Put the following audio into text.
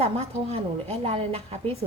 สามารถโทรหาหนูหรือ add ไลน์เลยนะคะพี่